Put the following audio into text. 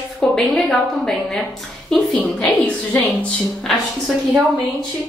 Ficou bem legal também, né? Enfim, é isso, gente. Acho que isso aqui realmente